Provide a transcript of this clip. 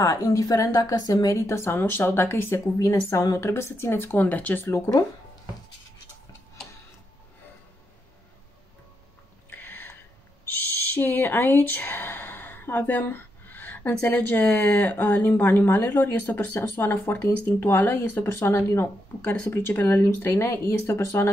Indiferent dacă se merită sau nu, sau dacă îi se cuvine sau nu. Trebuie să țineți cont de acest lucru. Și aici avem înțelege limba animalelor, este o persoană foarte instinctuală, este o persoană, din nou, care se pricepe la limbi străine, este o persoană